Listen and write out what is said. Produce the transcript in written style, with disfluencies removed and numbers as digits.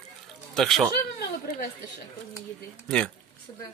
Так що, Що ми мали привезти ще, крім їди? Ні. Себе.